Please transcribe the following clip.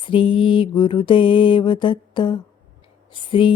Shri Gurudev Datta. Shri.